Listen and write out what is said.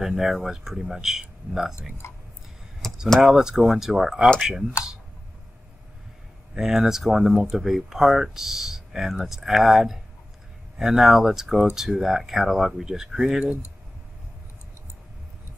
In there was pretty much nothing. So now let's go into our options, and let's go into multivalue parts, and let's add. And now let's go to that catalog we just created.